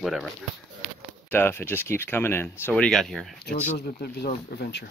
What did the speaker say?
Whatever. Stuff, it just keeps coming in. So what do you got here? JoJo's Bizarre Adventure.